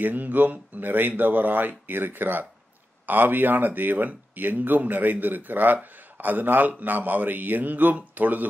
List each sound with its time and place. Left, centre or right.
0.0 s speech: right